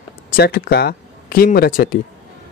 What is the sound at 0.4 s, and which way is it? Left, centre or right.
Speech, left.